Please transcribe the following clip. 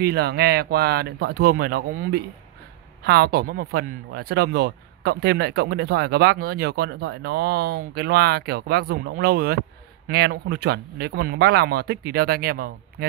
Khi là nghe qua điện thoại thu âm này nó cũng bị hao tổn mất một phần gọi là chất âm rồi, cộng thêm lại cộng cái điện thoại của các bác nữa, nhiều con điện thoại nó cái loa kiểu các bác dùng nó cũng lâu rồi ấy, nghe nó cũng không được chuẩn. Đấy, còn bác nào mà thích thì đeo tai nghe vào nghe.